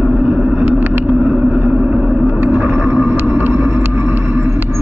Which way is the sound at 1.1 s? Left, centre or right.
Centre.